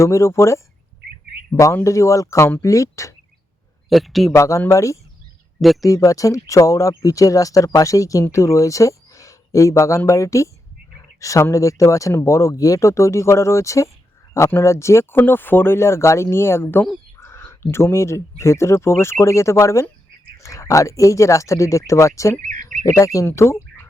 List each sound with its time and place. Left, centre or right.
0.0 s speech: left
1.8 s speech: left
3.8 s a man's voice: centre
4.3 s speech: left
15.2 s speech: left